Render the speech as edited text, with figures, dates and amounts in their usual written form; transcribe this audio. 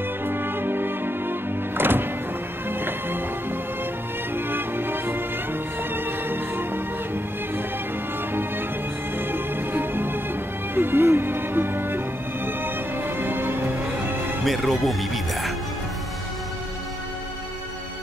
Me robó mi vida.